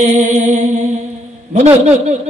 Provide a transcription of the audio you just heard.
म्हणून.